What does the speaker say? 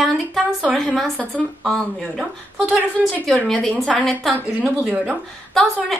Beğendikten sonra hemen satın almıyorum. Fotoğrafını çekiyorum ya da internetten ürünü buluyorum. Daha sonra